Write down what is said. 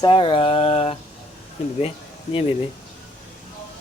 Sarah. Ano, bebe? Ano yan, bebe?